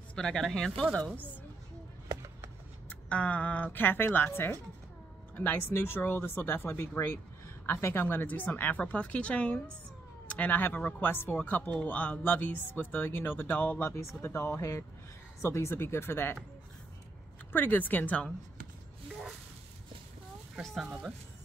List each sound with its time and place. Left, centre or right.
0.1 s speech: centre
2.9 s speech: centre
17.5 s speech: left
20.6 s speech: centre